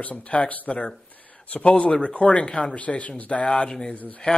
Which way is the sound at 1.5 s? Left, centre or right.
Left.